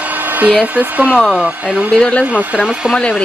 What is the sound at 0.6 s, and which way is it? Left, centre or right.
Speech, right.